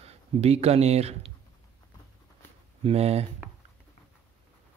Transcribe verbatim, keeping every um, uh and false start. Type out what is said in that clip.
बीकानेर में।